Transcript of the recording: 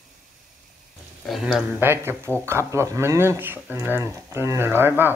And then bake it for a couple of minutes and then turn it over.